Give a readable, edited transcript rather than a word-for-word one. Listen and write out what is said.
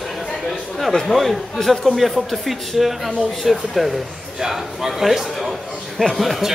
Nou, dat is mooi. Dus dat kom je even op de fiets aan ons vertellen. Ja, Marco wist het al.